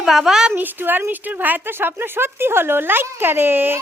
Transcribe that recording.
বাবা, মিষ্টু আর মিষ্টুর ভাইয়ের তো স্বপ্ন সত্যি হলো, লাইক করে।